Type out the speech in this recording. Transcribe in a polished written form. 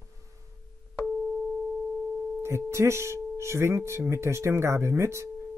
Der Tisch schwingt mit der Stimmgabel mit.